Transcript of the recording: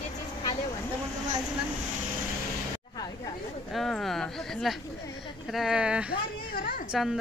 ल र। चन्द्र।